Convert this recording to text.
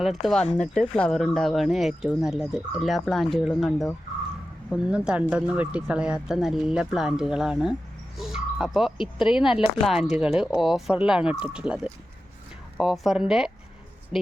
നിങ്ങളടുത്ത് വന്നിട്ട് ഫ്ലവർ ഉണ്ടാവുകയാണ് ഏറ്റവും നല്ലത്. എല്ലാ പ്ലാന്റുകളും കണ്ടോ, ഒന്നും തണ്ടൊന്നും വെട്ടിക്കളയാത്ത നല്ല പ്ലാന്റുകളാണ്. അപ്പോൾ ഇത്രയും നല്ല പ്ലാന്റുകൾ ഓഫറിലാണ് ഇട്ടിട്ടുള്ളത്. ഓഫറിന്റെ.